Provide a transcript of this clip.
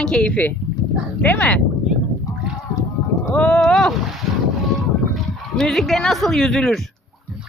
Keyfi. Değil mi? Oo! Müzikle nasıl yüzülür?